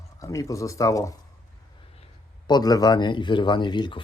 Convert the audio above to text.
A mi pozostało podlewanie i wyrywanie wilków.